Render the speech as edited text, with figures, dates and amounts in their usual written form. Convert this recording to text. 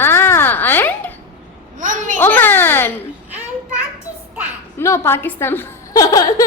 And Oman. And Pakistan. No, Pakistan.